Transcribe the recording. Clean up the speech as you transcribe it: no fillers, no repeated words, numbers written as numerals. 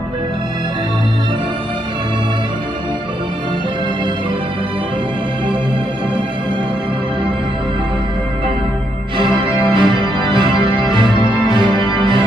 (no speech)